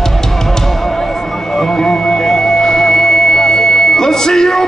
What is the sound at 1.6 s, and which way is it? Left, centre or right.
Music, centre.